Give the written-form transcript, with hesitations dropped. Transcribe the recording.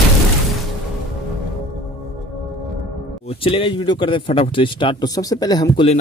तो चलिए guys video करते हैं फटाफट से स्टार्ट। तो सबसे पहले हमको लेना